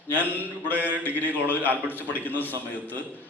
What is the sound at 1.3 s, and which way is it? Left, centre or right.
Speech, right.